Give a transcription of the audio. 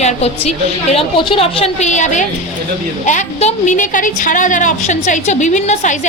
Share করছি। এরকম প্রচুর অপশন পেয়ে যাবে, একদম মিনেকারি ছাড়া যারা অপশন চাইছো বিভিন্ন সাইজে।